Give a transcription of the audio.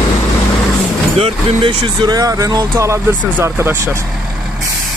4500 euroya Renault'u alabilirsiniz arkadaşlar.